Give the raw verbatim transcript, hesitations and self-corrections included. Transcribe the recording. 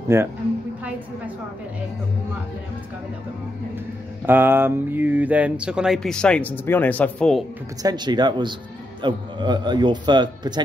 Yeah. And we played to the best of our ability, but we might have been able to go a little bit more. Um, you then took on A P Saints, and to be honest, I thought potentially that was a, a, a, your first potential.